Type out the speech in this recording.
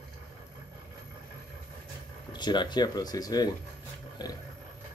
Vou tirar aqui, ó, pra vocês verem. Aí, ó.